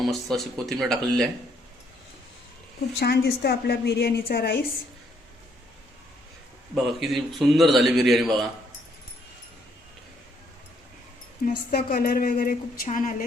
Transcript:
मस्त अशी कोथिंबीर टाकलेली आहे. खूप छान दिसतो आपला बिर्याणीचा राईस. बघा किती सुंदर झाली बिर्याणी बघा. मस्त कलर वगैरे खूप छान आले.